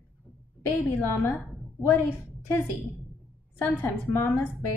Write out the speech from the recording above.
Baby llama, what a tizzy. Sometimes mama's very